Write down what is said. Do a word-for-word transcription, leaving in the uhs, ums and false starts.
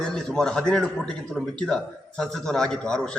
ಸುಮಾರು ಹದಿನೇಳು ಕೋಟಿಗಿಂತಲೂ ಮಿಕ್ಕಿದ ಸದಸ್ಯತ್ವವನ್ನು ಆಗಿತ್ತು ಆರು ವರ್ಷ.